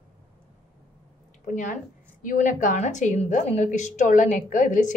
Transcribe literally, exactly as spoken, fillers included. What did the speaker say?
അപ്പോൾ ഞാൻ യൂനെക്കാണ് ചെയ്യുന്നത്. നിങ്ങൾക്ക് ഇഷ്ടമുള്ള നെക്ക് ഇതിൽ.